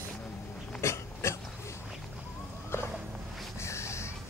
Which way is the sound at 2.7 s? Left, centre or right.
Left.